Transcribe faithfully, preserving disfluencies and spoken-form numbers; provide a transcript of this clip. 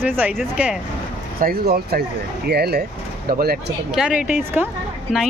इसमें साइजेस क्या है? Sizes, all size है. ये एल है, डबल एक्सल तक. क्या रेट है इसका? नाइन.